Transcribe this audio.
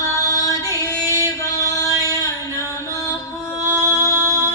দেবায় নমঃ।